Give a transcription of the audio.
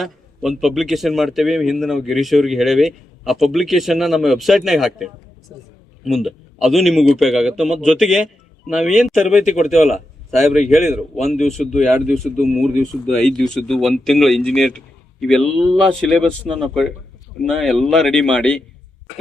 ಒಂದು ಪಬ್ಲಿಕೇಶನ್ ಮಾಡ್ತೇವೆ. ಹಿಂದೆ ನಾವು ಗಿರೀಶ್ ಅವ್ರಿಗೆ ಹೇಳೇವಿ, ಆ ಪಬ್ಲಿಕೇಶನ್ನ ನಮ್ಮ ವೆಬ್ಸೈಟ್ನಾಗ ಹಾಕ್ತೇವೆ ಮುಂದೆ. ಅದು ನಿಮಗೆ ಉಪಯೋಗ ಆಗುತ್ತೆ. ಮತ್ತು ಜೊತೆಗೆ ನಾವೇನು ತರಬೇತಿ ಕೊಡ್ತೇವಲ್ಲ, ಸಾಹೇಬ್ರಿಗೆ ಹೇಳಿದ್ರು, ಒಂದು ದಿವಸದ್ದು, 2 ದಿವಸದ್ದು, 3 ದಿವಸದ್ದು, 5 ದಿವಸದ್ದು, ಒಂದು ತಿಂಗಳು ಇಂಜಿನಿಯರ್, ಇವೆಲ್ಲ ಸಿಲೆಬಸ್ನ ನಾವು ಎಲ್ಲ ರೆಡಿ ಮಾಡಿ.